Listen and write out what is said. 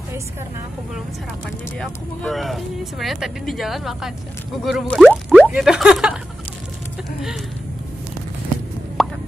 Guys, karena aku belum sarapan jadi aku makan roti. Sebenarnya tadi di jalan makan gugur bukan gitu.